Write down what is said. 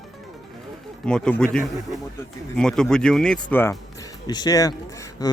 Мотобудівництва. І ще.